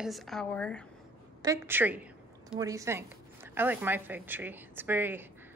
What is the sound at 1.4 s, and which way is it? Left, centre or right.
A woman's voice, centre.